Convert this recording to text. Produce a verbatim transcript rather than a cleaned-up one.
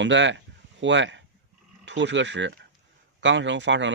我们在户外拖车时，钢绳发生了。